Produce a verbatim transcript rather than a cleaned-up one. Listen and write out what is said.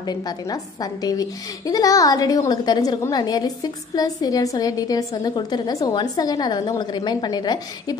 அப்படின்னு பார்த்தீங்கன்னா Sun TV. இதில் ஆல்ரெடி உங்களுக்கு தெரிஞ்சிருக்கும், நான் nearly six plus சீரியல்ஸோடைய details வந்து கொடுத்துருந்தேன். So once again அதை வந்து உங்களுக்கு ரிமைண்ட் பண்ணிடுறேன். இப்போ.